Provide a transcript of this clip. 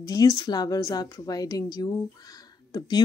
These flowers are providing you the